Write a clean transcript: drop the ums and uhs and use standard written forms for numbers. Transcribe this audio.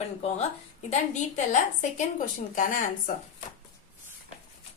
பண்ணிக்கோங்க. இதான் டீட்டெயிலா செகண்ட் கொஸ்டினுக்கான ஆன்சர்.